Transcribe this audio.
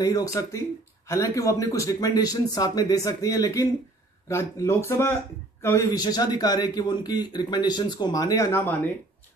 नहीं रोक सकती। हालांकि वो अपने कुछ रिकमेंडेशन साथ में दे सकती हैं, लेकिन लोकसभा का ये विशेषाधिकार है कि वो उनकी रिकमेंडेशंस को माने या ना माने।